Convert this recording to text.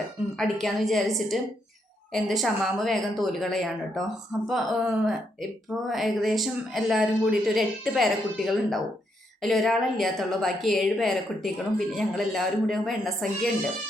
അടിക്കാമെന്ന് വിചാരിച്ചിട്ട് എന്റെ ഷമാമ് വേഗം തോല് കളയാണ് കേട്ടോ. അപ്പോൾ ഇപ്പോൾ ഏകദേശം എല്ലാവരും കൂടിയിട്ട് ഒരു 8 പേരക്കുട്ടികളുണ്ടാവും. അതിലൊരാളില്ലാത്തുള്ളൂ, ബാക്കി 7 പേരക്കുട്ടികളും പിന്നെ ഞങ്ങളെല്ലാവരും കൂടി ആകുമ്പോൾ എണ്ണസംഖ്യ ഉണ്ട്.